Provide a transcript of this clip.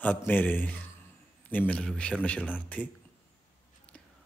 ಆತ್ಮೀಯರೇ, ನಿಮ್ಮೆಲ್ಲರಿಗೂ ಶರಣ ಶರಣಾರ್ಥಿ.